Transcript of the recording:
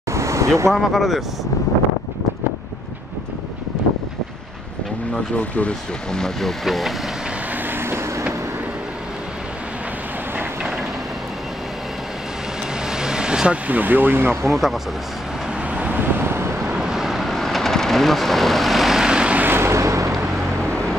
横浜からです。こんな状況ですよ、こんな状況。さっきの病院がこの高さです。見えますか、これ。